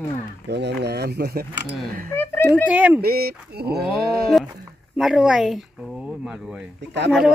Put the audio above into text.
ตัวงาม ลุงจิม ๆปี๊บ โอ้ มารวย โอ้มารวย พี่กราฟ มาร